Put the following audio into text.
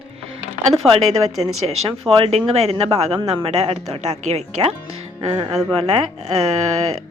അത് ഫോൾഡ് ചെയ്ത് വെച്ചതിന് ശേഷം ഫോൾഡിങ് വരുന്ന ഭാഗം നമ്മുടെ അടുത്തോട്ടാക്കി വെക്കുക. അതുപോലെ.